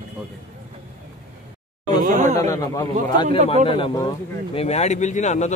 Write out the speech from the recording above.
Okay. రాత్రే మాట్లాడినాము మేము. యాడి పిలిచిన అన్నతో.